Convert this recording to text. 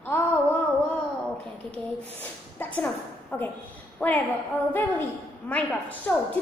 Oh, whoa, whoa, okay. That's enough. Okay, whatever. Where were we? Minecraft. So,